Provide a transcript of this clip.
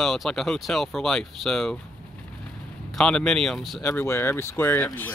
It's like a hotel for life. So condominiums everywhere, every square inch.